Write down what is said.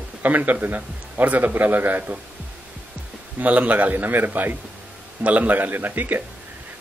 Comment कर देना। और ज़्यादा बुरा लगा है तो मलम लगा लेना मेरे भाई, मलम लगा लेना, ठीक है।